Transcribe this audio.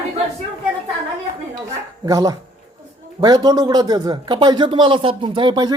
फरशीवर त्याला चालायला येत नाही ना उगा. घाला भैया, तोंड उघडा त्याचं. का पाहिजे तुम्हाला साप तुमचा? हे पाहिजे.